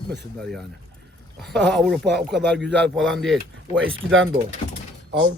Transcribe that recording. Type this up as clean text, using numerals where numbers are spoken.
Etmesinler yani. Avrupa o kadar güzel falan değil. O eskiden de o. Avrupa.